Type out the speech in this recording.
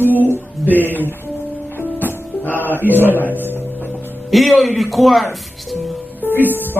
To the Israelites. Hiyo ilikuwa Feast.